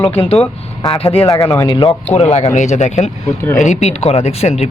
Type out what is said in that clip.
কিন্তু আঠা দিয়ে লাগানো হয়নি, লক করে লাগানো। এই যে দেখেন রিপিট করা, দেখছেন?